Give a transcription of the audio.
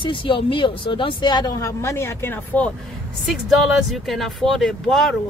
Is your meal. So don't say I don't have money, I can afford. $6, you can afford a bottle.